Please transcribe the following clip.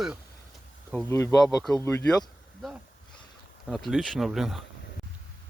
Колдуй баба, колдуй дед. Да. Отлично, блин.